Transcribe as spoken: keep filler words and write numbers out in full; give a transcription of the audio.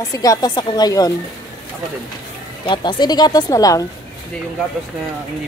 Kasi gatas ako ngayon. Ako din. Gatas. Eh, di gatas na lang. Hindi, yung gatas na hindi.